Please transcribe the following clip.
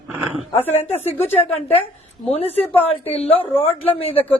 అసలు ఎంత సిగ్గుచేటంటే మున్సిపాలిటీల్లో రోడ్ల మీదకు.